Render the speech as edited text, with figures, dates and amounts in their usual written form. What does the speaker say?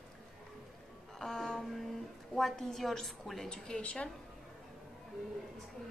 What is your school education?